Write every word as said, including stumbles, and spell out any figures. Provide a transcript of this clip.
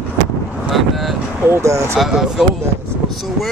And that Old ass. I, I feel old ass. So where?